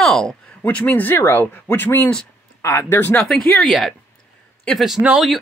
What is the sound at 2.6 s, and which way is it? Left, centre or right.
Speech, left.